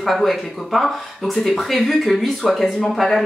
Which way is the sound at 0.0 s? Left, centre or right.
Centre.